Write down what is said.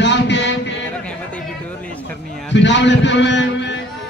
के सुझाव लेते हुए।